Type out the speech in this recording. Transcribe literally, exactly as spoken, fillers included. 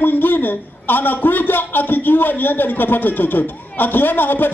Mwingine anakuja akijua niende nikapate chochote, akiona hapati.